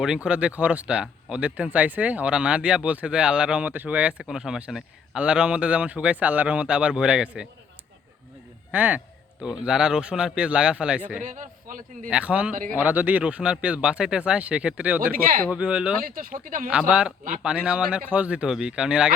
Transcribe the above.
Boring করার যে খরচটা ওদের থেকে চাইছে, ওরা না দিয়া বলছে যে আল্লাহর রহমতে শুকায় গেছে, কোনো সমস্যা নেই। আল্লাহর রহমতে যেমন শুকাইছে, আল্লাহর রহমতে আবার ভরে গেছে। হ্যাঁ, তো যারা রসুন আর পেঁয়াজ লাগা ফেলাইছে, এখন ওরা যদি রসুন আর পেঁয়াজ বাঁচাইতে চায় সেক্ষেত্রে ওদের করতে হবে হলো আবার এই পানি নামানোর খরচ দিতে হবে, কারণ এর আগে।